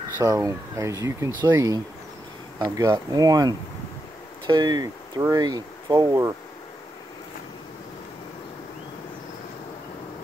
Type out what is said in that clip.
So as you can see, I've got 1, 2, 3, 4.